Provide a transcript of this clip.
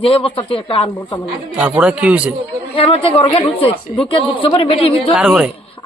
যে অবস্থাতে একটা আনবো। তারপরে কি হয়েছে? এর মধ্যে ঘরে ঢুকছে, ঢুকছে পরে বেটি। কার ঘরে?